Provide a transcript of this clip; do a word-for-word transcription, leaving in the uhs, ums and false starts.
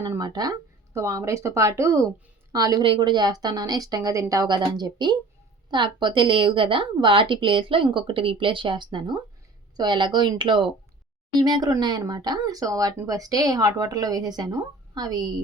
అనమాట. సో వామ్ రైస్తో పాటు ఆలు ఫ్రై కూడా చేస్తాను, ఇష్టంగా తింటావు కదా అని చెప్పి. కాకపోతే లేవు కదా, వాటి ప్లేస్లో ఇంకొకటి రీప్లేస్ చేస్తున్నాను. సో ఎలాగో ఇంట్లో మిల్ మేకర్ ఉన్నాయన్నమాట. సో వాటిని ఫస్టే హాట్ వాటర్లో వేసేసాను. అవి.